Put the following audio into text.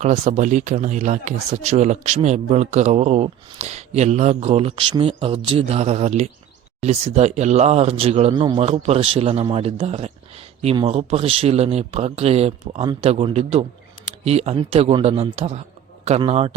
ಮಕ್ಕಳ ಸಬಲೀಕರಣ ಇಲಾಖೆ ಸಚಿವೆ ಲಕ್ಷ್ಮಿ ಹೆಬ್ಬಾಳ್ಕರ್ ಅವರು ಎಲ್ಲ ಗೃಹಲಕ್ಷ್ಮಿ ಅರ್ಜಿದಾರರಲ್ಲಿ ಸಲ್ಲಿಸಿದ ಎಲ್ಲ ಅರ್ಜಿಗಳನ್ನು ಮರುಪರಿಶೀಲನೆ ಮಾಡಿದ್ದಾರೆ. ಈ ಮರುಪರಿಶೀಲನೆ ಪ್ರಕ್ರಿಯೆ ಅಂತ್ಯಗೊಂಡಿದ್ದು, ಈ ಅಂತ್ಯಗೊಂಡ ನಂತರ ಕರ್ನಾಟಕ.